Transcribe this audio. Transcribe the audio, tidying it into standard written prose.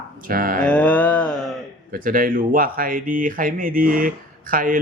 ใช่ เออ ก็จะได้รู้ว่าใครดีใครไม่ดี ใคร